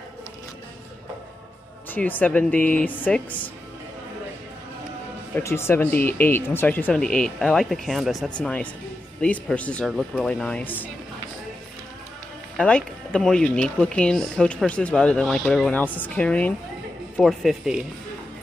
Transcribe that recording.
276 or 278. I'm sorry, 278. I like the canvas. That's nice. These purses look really nice. I like the more unique looking Coach purses rather than like what everyone else is carrying. 450.